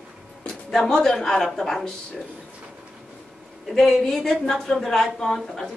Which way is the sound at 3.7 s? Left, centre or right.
Centre.